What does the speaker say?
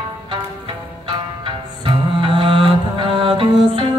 さたどさ。